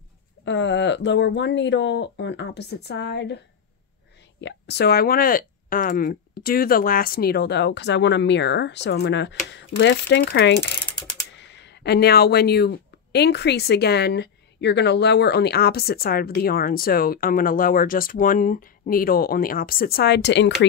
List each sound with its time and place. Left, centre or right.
0.5 s speech: left
4.4 s speech: left